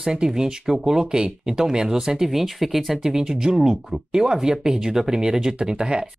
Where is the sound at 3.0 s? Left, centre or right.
Centre.